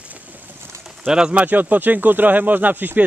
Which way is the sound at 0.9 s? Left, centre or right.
Centre.